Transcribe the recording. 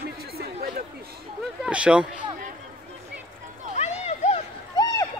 Paixão.